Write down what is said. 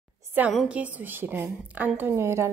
S-au închis ușile. Antonio era.